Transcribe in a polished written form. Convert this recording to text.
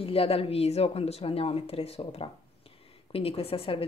Dal viso quando ce la andiamo a mettere sopra. Quindi questa serve.